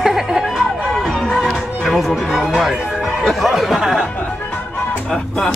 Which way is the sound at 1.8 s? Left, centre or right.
Centre.